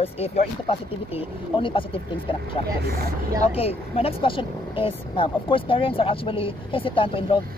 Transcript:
If you're into positivity, only positive things can attract you. Yes. Yeah. Okay, my next question is, ma'am, of course, parents are actually hesitant to enroll.